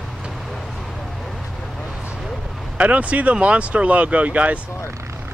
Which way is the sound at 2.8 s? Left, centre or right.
Right.